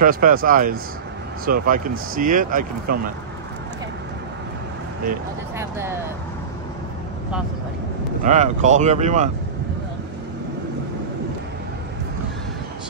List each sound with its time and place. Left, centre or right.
0.0 s speech: right
8.2 s speech: right